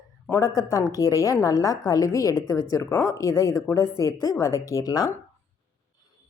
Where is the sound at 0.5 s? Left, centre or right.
Left.